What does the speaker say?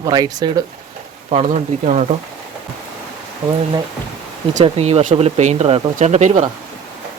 Right side പണിതുകൊണ്ടിരിക്കുകയാണ് കേട്ടോ. അതുപോലെ തന്നെ ഈ ചേട്ടൻ ഈ വർക്ക്ഷോപ്പിൽ പെയിൻറ്ററാണ് കേട്ടോ. ചേട്ടന്റെ പേര് പറ.